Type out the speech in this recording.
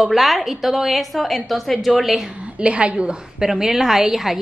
Doblar y todo eso, entonces yo les ayudo. Pero mírenlas a ellas allí.